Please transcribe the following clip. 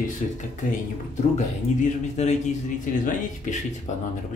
Интересует какая-нибудь другая недвижимость, дорогие зрители, звоните, пишите по номеру.